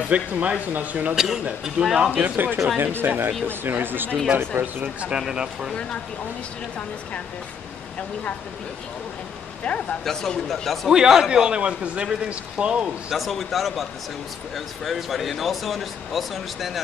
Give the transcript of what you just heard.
Victimizing us, you're not doing that. You're doing the Get a By all means, we're trying to picture of him saying that, do that for you and because, you know, he's the student body everybody else that needs to come president standing up for it. We're not the only students on this campus, and we have to be equal and fair about the That's what we thought. That's what We are the about. only ones because everything's closed. That's what we thought about this. It was for everybody, and also understand that.